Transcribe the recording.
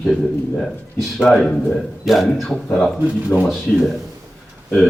Ülkeleriyle, İsrail'le, yani çok taraflı diplomasiyle.